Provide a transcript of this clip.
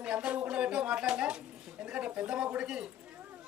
మీ అందరూ కూడా పెట్టో మాట్లాడినా, ఎందుకంటే పెద్దమ్మ గుడికి.